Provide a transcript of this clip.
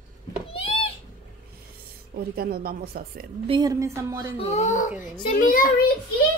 Ahorita nos vamos a servir, mis amores. Miren qué delicia. Se mira Ricky.